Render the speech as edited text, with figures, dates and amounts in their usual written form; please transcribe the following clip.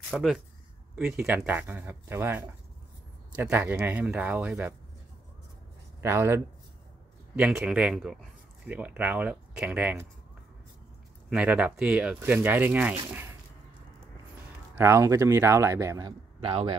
ก็ด้วย วิธีการตากนะครับ แต่ว่า จะตากยังไงให้มันร้าวให้แบบ ร้าวแล้ว ยังแข็งแรงอยู่เรียกว่าร้าวแล้วแข็งแรง ในระดับที่เคลื่อนย้ายได้ง่าย ร้าวมันก็จะมีร้าวหลายแบบนะครับร้าวแบบ